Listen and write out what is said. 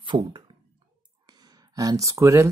food. And squirrel